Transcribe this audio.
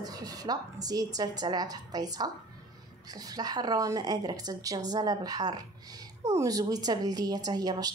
الفلفله نزيد حتى اللي عاد حطيتها، فلفله حارة وما ادرك، تتجي غزاله بالحار، ومزويته بلديه حتى هي باش.